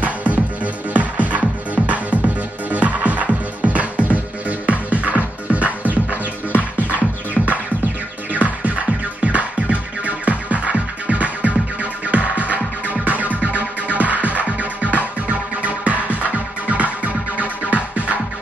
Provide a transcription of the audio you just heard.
(no speech)